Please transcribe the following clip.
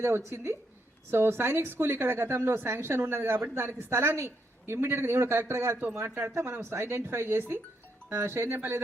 వచ్చింది. So Sainik school ఇక్కడ గతంలో శాంక్షన్ ఉన్నది కాబట్టి దానికి స్థలాన్ని ఇమ్మీడియట్గా నేను కలెక్టర్ గారితో మాట్లాడితే మనం ఐడెంటిఫై చేసి షేర్నేపల్లి.